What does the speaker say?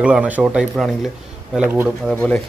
Short ടൈപ്പിലാണെങ്കിൽ വില കൂടും, അതേപോലെ.